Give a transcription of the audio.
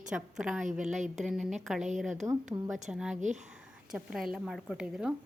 ಚಪ್ರ ಇವೆಲ್ಲ ಇದ್ರೇನೆ ಕಳೆ ಇರೋದು. ತುಂಬ ಚೆನ್ನಾಗಿ ಚಪ್ರ ಎಲ್ಲ ಮಾಡಿಕೊಟ್ಟಿದ್ರು.